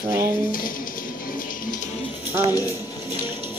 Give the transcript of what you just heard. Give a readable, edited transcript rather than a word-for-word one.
Friend.